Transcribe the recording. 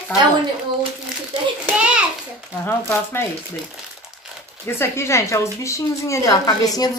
Tá É o último que tem. Esse. Aham, o próximo é esse daí. Esse aqui, gente, é os bichinhos ali, ó. A cabecinha dos